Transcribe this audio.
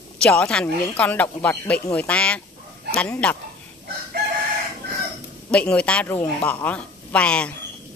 Trở thành những con động vật bị người ta đánh đập, bị người ta ruồng bỏ và.